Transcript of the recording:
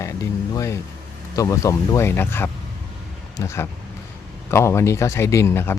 ดินด้วย ส่วนผสมด้วยนะครับ ก็วันนี้ก็ใช้ดินนะครับ